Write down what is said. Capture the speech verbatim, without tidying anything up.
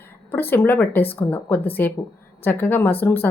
ఇప్పుడు సిమ్లో పెట్టేసుకుందాం కొద్దిసేపు. చక్కగా మష్రూమ్స్.